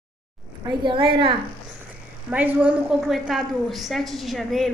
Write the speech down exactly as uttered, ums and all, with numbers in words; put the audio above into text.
Aí, galera, mais um ano completado, sete de janeiro.